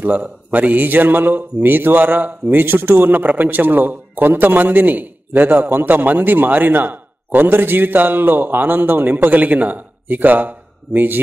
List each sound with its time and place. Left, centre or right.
0.0 s a man's voice: right